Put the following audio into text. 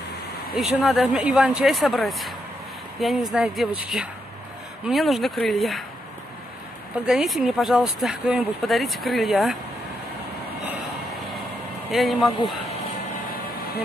Еще надо иван-чай собрать. Я не знаю, девочки. Мне нужны крылья. Подгоните мне, пожалуйста, кто-нибудь, подарите крылья. Я не могу.